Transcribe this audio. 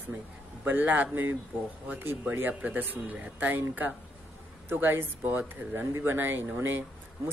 में बल्ला हाथ में भी बहुत ही बढ़िया प्रदर्शन रहता है इनका। तो गाइस बहुत रन भी बनाए इन्होंने।